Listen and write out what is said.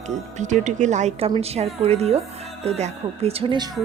ভিডিওটিকে like, comment, share করে দিও। তো দেখো পেছনে।